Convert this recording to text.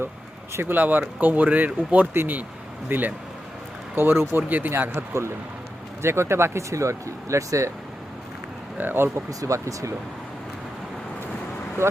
সেগুলো আবার কবরের উপর তিনি দিলেন, কবরের উপর গিয়ে তিনি আঘাত করলেন, যে কয়েকটা বাকি ছিল আর কি, let's say অল্প কিছু বাকি ছিল। তো।